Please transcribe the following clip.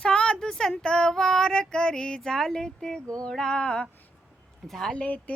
साधू संत वारकरी झाले ते गोळा, झाले ते.